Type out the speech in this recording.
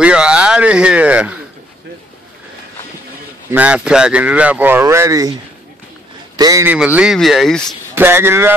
We are out of here. Math packing it up already. They ain't even leave yet. He's packing it up.